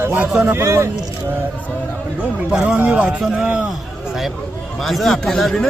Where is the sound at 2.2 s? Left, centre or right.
Centre.